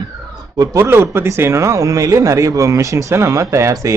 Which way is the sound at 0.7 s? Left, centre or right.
Right.